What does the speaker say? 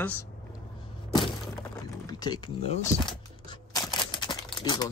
We will be taking those. These ones.